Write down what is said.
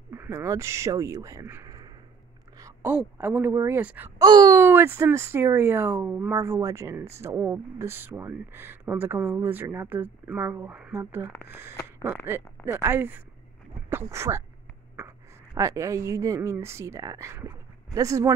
Now let's show you him. Oh, I wonder where he is. Oh, it's the Mysterio Marvel Legends. The old, this one. The ones that come with Lizard, not the Marvel, not the. Oh crap. You didn't mean to see that. This is one.